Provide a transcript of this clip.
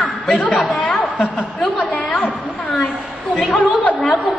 ไม่ รู้หมดแล้ว รู้หมดแล้วอุ๊ยตายกลุ่มนี้เขารู้หมดแล้วกลุ่ม